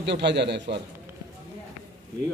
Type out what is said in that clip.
मुद्दे उठाए जा रहे हैं इस बार?